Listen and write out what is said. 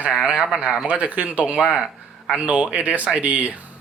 หานะครับปัญหามันก็จะขึ้นตรงว่า unknown SSID.